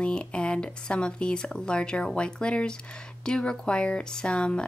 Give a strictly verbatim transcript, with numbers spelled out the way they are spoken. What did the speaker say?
And some of these larger white glitters do require some